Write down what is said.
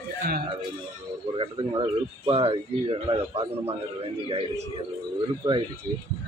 அது ஒரு கட்டத்துக்கு மேலே வெறுப்பாக, ஐயோ என்னடா இதை பார்க்கணுமாங்கிற ரேஞ்சுக்கு ஆகிடுச்சு. அது ஒரு வெறுப்பாகிடுச்சு.